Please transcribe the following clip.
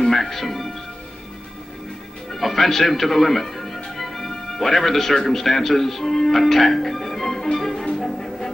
Maxims. Offensive to the limit. Whatever the circumstances, attack.